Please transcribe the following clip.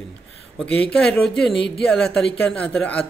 Okey, ikatan hidrogen ni dia adalah tarikan antara